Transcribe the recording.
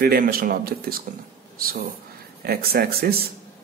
Three dimensional object తీసుకుందాం. So X axis,